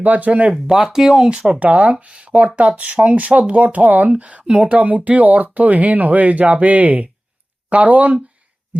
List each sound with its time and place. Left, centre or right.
0.0 s speech: right
0.7 s speech: centre
1.5 s speech: right